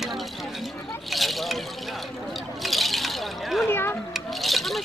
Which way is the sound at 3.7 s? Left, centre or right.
Left.